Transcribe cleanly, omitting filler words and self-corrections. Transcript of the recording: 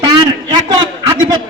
তার একক আধিপত্য।